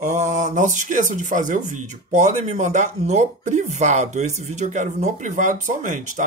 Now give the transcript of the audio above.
Não se esqueçam de fazer o vídeo. Podem me mandar no privado. Esse vídeo eu quero no privado somente, tá?